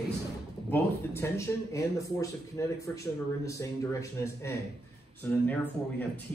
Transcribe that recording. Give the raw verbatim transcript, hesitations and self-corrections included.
Both the tension and the force of kinetic friction are in the same direction as A. So then therefore we have T.